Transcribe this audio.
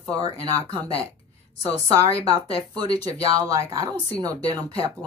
For, and I'll come back. So sorry about that footage if y'all like, I don't see no denim peplum.